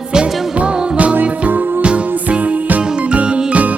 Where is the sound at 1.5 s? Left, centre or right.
Right.